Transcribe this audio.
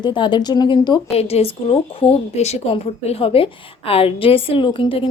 তাদের জন্য কিন্তু এই ড্রেসগুলো খুব বেশি কমফোর্টেবল হবে। আর ড্রেসের লুকিংটা কিন্তু।